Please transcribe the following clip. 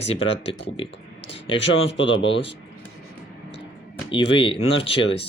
Зібрати кубик. Якщо вам сподобалось і ви навчились.